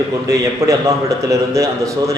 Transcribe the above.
கொண்டு எப்படி அல்லாஹ்விடத்திலிருந்து அந்த சோதனை.